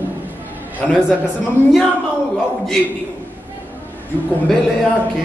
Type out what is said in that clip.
Anaweza akasema mnyama huyu au jini yuko mbele yake.